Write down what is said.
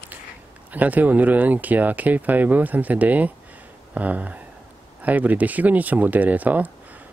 안녕하세요. 오늘은 기아 K5 3세대 하이브리드 시그니처 모델에서